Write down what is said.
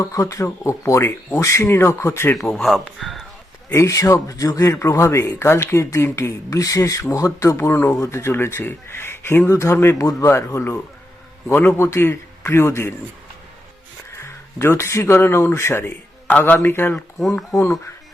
নক্ষত্র ও পরে অশ্বিনী নক্ষত্রের প্রভাব। এইসব যুগের প্রভাবে কালকের দিনটি বিশেষ মহত্বপূর্ণ হতে চলেছে। হিন্দু ধর্মে বুধবার হল গণপতির প্রিয় দিন। জ্যোতিষী গণনা অনুসারে আগামীকাল কোন কোন